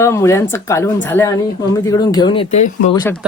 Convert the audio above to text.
मुलांचं कालवण झालंय आणि मम्मी तिकडून घेऊन येते, बघू शकता.